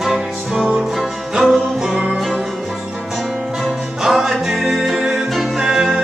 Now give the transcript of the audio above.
He spoke no words. I didn't.